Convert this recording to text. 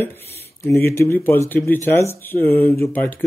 Negatively positively charge जो particle.